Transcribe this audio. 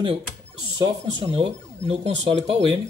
Só funcionou no console PAL-M.